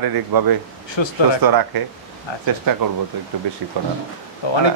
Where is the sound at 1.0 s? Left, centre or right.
Left.